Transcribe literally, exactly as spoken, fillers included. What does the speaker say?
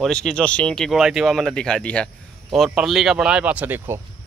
और इसकी जो सींग की गोलाई थी वह मैंने दिखाई दी है। और परली का बनाए पाछा देखो।